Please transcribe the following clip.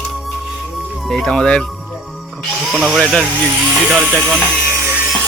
এইটা আমাদের খোকন অপারেটর বিড়ি ধরছে এখন।